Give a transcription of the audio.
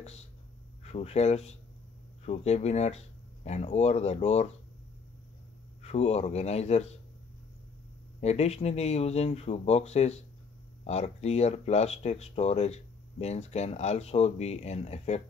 Shoe shelves, shoe cabinets, and over the doors, shoe organizers. Additionally, using shoe boxes or clear plastic storage bins can also be an effective.